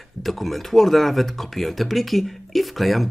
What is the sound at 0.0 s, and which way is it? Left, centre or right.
Speech, centre.